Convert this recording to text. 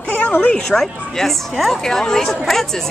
Okay on a leash, right? Yes. Yeah. Okay on a leash. Prances.